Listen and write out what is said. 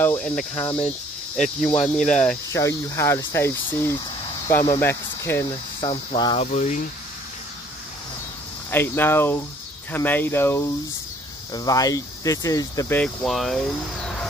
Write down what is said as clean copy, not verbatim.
In the comments if you want me to show you how to save seeds from a Mexican sunflower. Ain't no tomatoes, right? This is the big one.